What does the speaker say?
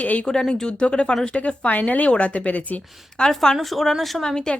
এই করে অনেক যুদ্ধ করে ফানুসটাকে ফাইনালি ওড়াতে পেরেছি। আর ফানুস ওড়ানোর সময় আমি তো